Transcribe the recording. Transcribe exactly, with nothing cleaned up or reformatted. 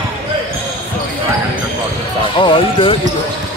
Oh, you good? You good.